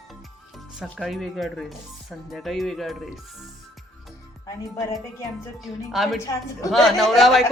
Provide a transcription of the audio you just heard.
सकाळी वेगळा ड्रेस, संध्याकाळी वेगळा ड्रेस. आणि बऱ्यापैकी आमचं ट्युनिंग आम्ही छान. हा, नवरा बायको.